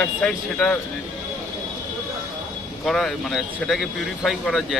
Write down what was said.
Dioxide সেটা করা মানে সেটাকে পিউরিফাই করা যায়।